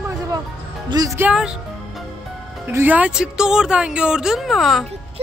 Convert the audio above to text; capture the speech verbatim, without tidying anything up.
Acaba Rüzgar, Rüya çıktı oradan, gördün mü?